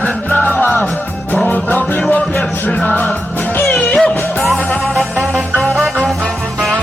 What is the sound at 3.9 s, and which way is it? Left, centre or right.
Music, centre.